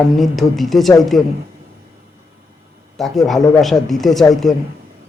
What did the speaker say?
সান্নিধ্য দিতে চাইতেন, তাকে ভালোবাসা দিতে চাইতেন।